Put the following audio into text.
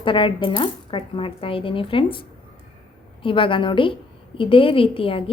ಥ್ರೆಡ್ನ ಕಟ್ ಮಾಡ್ತಾ ಇದ್ದೀನಿ ಫ್ರೆಂಡ್ಸ್. ಇವಾಗ ನೋಡಿ, ಇದೇ ರೀತಿಯಾಗಿ.